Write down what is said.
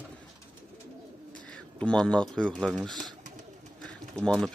Dumanlı akkuyruklarımız. Dumanlı.